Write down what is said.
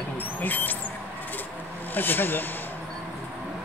开始，开始。